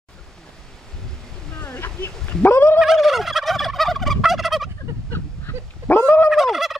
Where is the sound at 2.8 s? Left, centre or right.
Centre.